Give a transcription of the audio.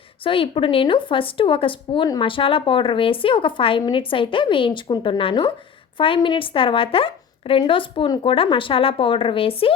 So ఇప్పుడు నేను first ఒక స్పూన్ మసాలా పౌడర్ వేసి ఒక 5 మినిట్స్ అయితే వేయించుకుంటున్నాను. 5 మినిట్స్ తర్వాత రెండో స్పూన్ కూడా మసాలా పౌడర్ వేసి.